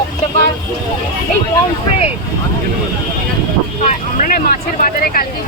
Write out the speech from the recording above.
Octopus, এই pomfret. আমরা না মাছের বাজারে কালকে।